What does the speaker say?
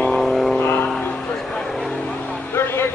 On his trailer. 38.